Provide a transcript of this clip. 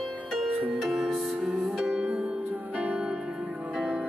손댈 수 없는 저기.